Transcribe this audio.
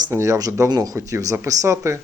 Я вже давно хотів записати.